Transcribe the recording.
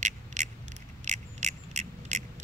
(no speech)